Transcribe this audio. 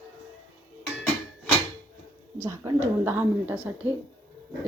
झाकण ठेवून 10 मिनिटासाठी.